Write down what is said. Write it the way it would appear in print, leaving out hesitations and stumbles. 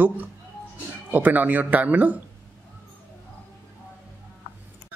Open on your terminal.